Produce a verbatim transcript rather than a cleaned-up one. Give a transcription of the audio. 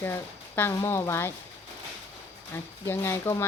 จะตั้งหม้อไว้ อ่ะยังไงก็มา